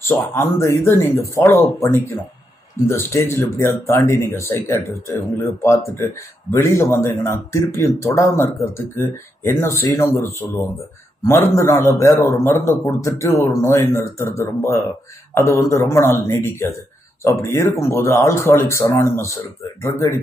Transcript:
So அந்த இதை நீங்கள் ஃபாலோ அப் பண்ணிக்கணும். இந்த ஸ்டேஜில் எப்படியாவது தாண்டி நீங்கள் சைக்காட்ரிஸ்ட்டு உங்களுக்கு பார்த்துட்டு வெளியில் வந்தீங்கன்னா திருப்பியும் தொடாமல் இருக்கிறதுக்கு என்ன செய்யணுங்கிறது சொல்லுவாங்க. மருந்துனால வேற ஒரு மருந்தை கொடுத்துட்டு ஒரு நோயை நிறுத்துறது ரொம்ப அது வந்து ரொம்ப நாள் நீடிக்காது. ஸோ அப்படி இருக்கும்போது ஆல்கஹாலிக்ஸ் அனானிமஸ் இருக்குது, ட்ரக் அடிக்ட்.